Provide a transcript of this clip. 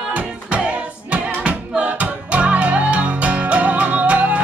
Is listening but the choir. Oh.